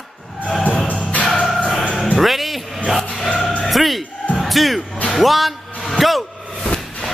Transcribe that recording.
Ready? 3, 2, 1, go!